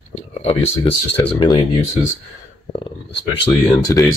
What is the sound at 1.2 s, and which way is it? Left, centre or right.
Speech, left.